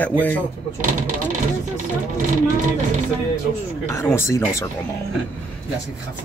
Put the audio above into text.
That way. I don't see no Circle Mall.